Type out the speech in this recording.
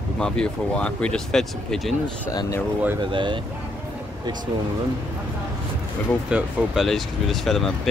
With my beautiful wife. We just fed some pigeons and they're all over there. Big swarm of them. We've all filled full bellies because we just fed them a